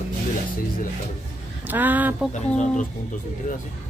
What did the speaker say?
De las 6 de la tarde. Ah, ¿a poco? También son otros puntos de entrega, sí.